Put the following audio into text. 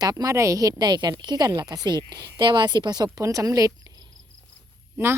กลับมาได้เฮ็ดได้ก็คือกันล่ะเกษตร แต่ว่าสิประสบผลสำเร็จ นะ